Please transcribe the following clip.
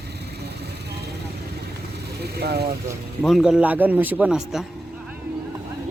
भाऊंकडे लागण म्हशी पण असता.